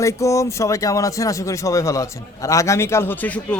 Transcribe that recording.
আলাইকুম, সবাই কেমন আছেন? আশা করি সবাই ভালো আছেন। আর আগামীকাল হচ্ছে শুক্রবার।